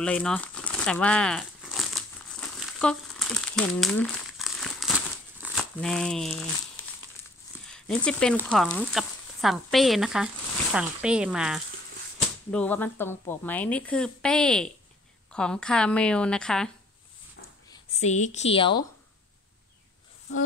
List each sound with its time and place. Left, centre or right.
0.0 s crumpling: centre
5.4 s speech: centre
7.6 s speech: centre
17.6 s a woman's voice: centre